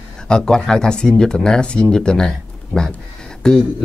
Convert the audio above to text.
គាត់ហៅថាសៀនយុទ្ធនាសៀនយុទ្ធនាបាទគឺ។